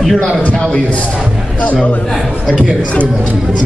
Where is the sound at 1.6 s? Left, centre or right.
Left.